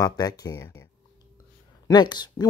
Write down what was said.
Out that can. Next, you